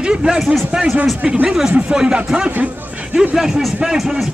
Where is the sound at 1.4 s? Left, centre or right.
Centre.